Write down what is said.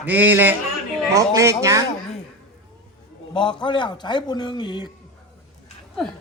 นี่แหละ บอกเลขหยัง บอกเขาแล้ว ใช้ผู้หนึ่งอีก